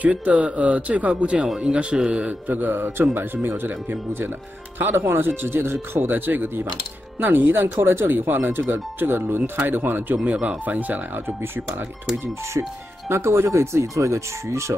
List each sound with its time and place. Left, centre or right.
0.0 s a man's voice: right
4.7 s speech: right
10.2 s speech: centre
10.6 s a man's voice: right
13.1 s speech: right
13.6 s speech: right